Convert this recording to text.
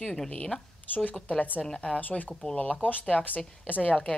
Tyynyliina. Suihkuttelet sen suihkupullolla kosteaksi ja sen jälkeen.